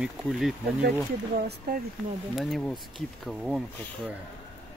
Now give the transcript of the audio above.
Микулит, на него. Те два оставить надо. На него скидка вон какая.